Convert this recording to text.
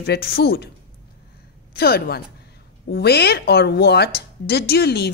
Food? Third one, where or what did you leave